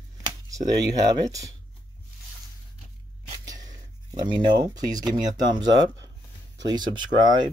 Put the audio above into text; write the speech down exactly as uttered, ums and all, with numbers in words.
So there you have it. Let me know. Please give me a thumbs up. Please subscribe.